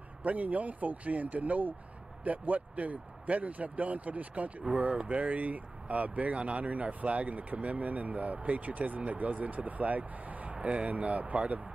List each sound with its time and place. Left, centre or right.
0.2 s speech: right
10.5 s speech: right